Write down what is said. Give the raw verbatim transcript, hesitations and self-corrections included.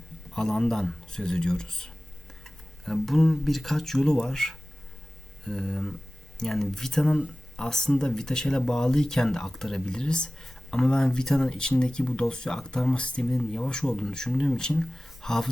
Alandan söz ediyoruz. Bunun birkaç yolu var. Yani Vita'nın aslında VitaShell'e bağlıyken de aktarabiliriz. Ama ben Vita'nın içindeki bu dosya aktarma sisteminin yavaş olduğunu düşündüğüm için hafıza